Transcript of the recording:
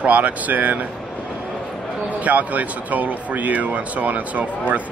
Products in, calculates the total for you, and so on and so forth.